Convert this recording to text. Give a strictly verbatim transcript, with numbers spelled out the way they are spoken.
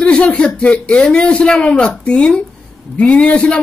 ক্ষেত্রে এ নিয়েছিলাম আমরা তিন, বি নিয়েছিলাম।